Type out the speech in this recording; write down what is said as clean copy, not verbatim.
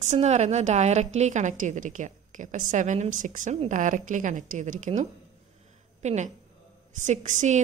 എന്ന് പറയുന്നത് directly connect ചെയ്തിരിക്കുക. ഓക്കെ, അപ്പോൾ 7ഉം 6ഉം ഡയറക്റ്റ്ലി കണക്ട് ചെയ്തിരിക്കുന്നു. പിന്നെ 6